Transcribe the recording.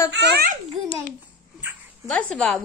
सबको। Good night. बस बाबू।